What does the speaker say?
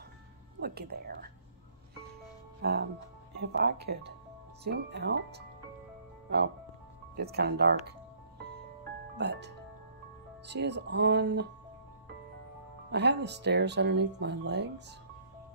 Looky there. If I could zoom out. Oh, it's kind of dark. But she is on, I have the stairs underneath my legs.